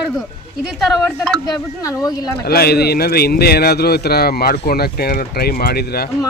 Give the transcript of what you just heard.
ಇದೇ ಥರ ಹೊಡ್ತಾರೆ ಅಂತ ಹೇಳ್ಬಿಟ್ಟು ನಾನು ಹೋಗಿಲ್ಲ. ಅಲ್ಲ, ಇದು ಏನಾದ್ರು ಹಿಂದೆ ಏನಾದರೂ ಈ ಥರ ಮಾಡ್ಕೊಳಕ್ಕೆ ಏನಾದ್ರು ಟ್ರೈ ಮಾಡಿದ್ರಾ?